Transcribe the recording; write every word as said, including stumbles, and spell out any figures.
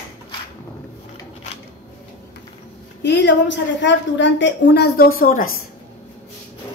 Y lo vamos a dejar durante unas dos horas.